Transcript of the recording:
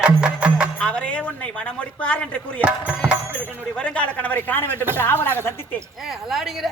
அவரே உன்னை மனமுடிப்பார் என்று கூறிய என்னுடைய வருங்கால கணவரை காண வேண்டும் என்று ஆவலாக சந்தித்தேன். அலாடிங்கிற.